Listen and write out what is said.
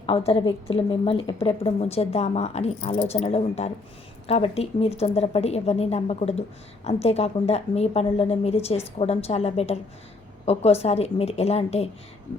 అవతల వ్యక్తులు మిమ్మల్ని ఎప్పుడెప్పుడు ముంచేద్దామా అని ఆలోచనలో ఉంటారు. కాబట్టి మీరు తొందరపడి ఎవరిని నమ్మకూడదు. అంతేకాకుండా మీ పనులను మీరు చేసుకోవడం చాలా బెటర్. ఒక్కోసారి మీరు ఎలా అంటే.